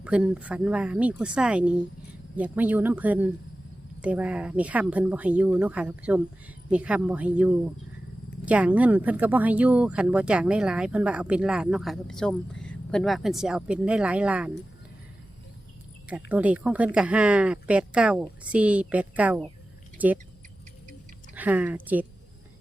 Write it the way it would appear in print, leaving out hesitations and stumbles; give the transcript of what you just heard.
เพิ่นฝันว่ามีผู้ชายนี่อยากมาอยู่น้ำเพิ่น แต่ว่าแม่ค่ำเพิ่นบ่ให้อยู่เนาะค่ะท่านผู้ชมแม่ค่ำบ่ให้อยู่ จ้างเงินเพิ่นก็บ่ให้อยู่คันบ่จ้างได้หลายเพิ่นว่าเอาเป็นล้านเนาะค่ะท่านผู้ชม เพิ่นว่าเพิ่นสิเอาเป็นได้หลายล้าน กับตัวเลขของเพิ่นก็589 489 757